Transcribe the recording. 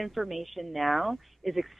Information now is